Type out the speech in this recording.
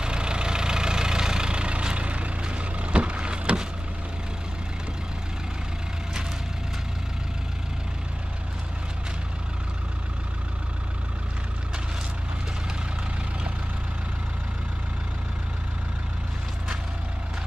(no speech)